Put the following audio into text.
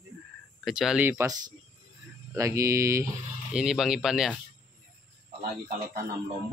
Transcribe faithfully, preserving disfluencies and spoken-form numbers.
Kecuali pas lagi ini Bang Ipan ya. Apalagi kalau tanam lombok.